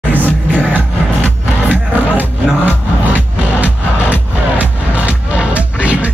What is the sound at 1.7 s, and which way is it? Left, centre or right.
Music, right.